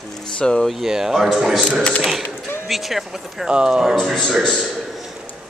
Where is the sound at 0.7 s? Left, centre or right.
Centre.